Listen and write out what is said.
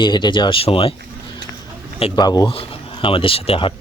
হেঁটে যাওয়ার সময় এক বাবু আমাদের সাথে।